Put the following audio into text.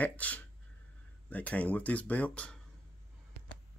That came with this belt.